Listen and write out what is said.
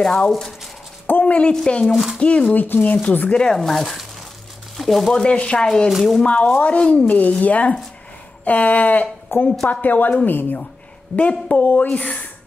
Como ele tem 1,5 kg, eu vou deixar ele 1h30 com papel alumínio. Depois.